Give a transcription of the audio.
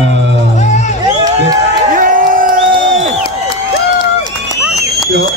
Ja.